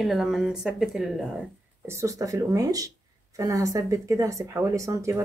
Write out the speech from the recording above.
الا لما نثبت السوسته في القماش. فأنا هثبت كده، هسيب حوالي سنتي.